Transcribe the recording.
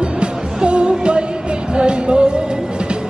高貴的瑰寶。